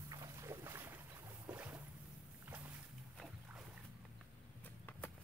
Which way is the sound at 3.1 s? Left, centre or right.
Centre.